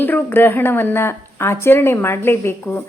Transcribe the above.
ಎಲ್ಲರೂ ಗ್ರಹಣವನ್ನು ಆಚರಣೆ ಮಾಡಲೇಬೇಕು.